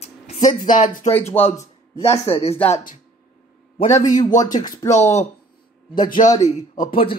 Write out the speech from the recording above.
Since then, Strangeworld's lesson is that whenever you want to explore the journey of putting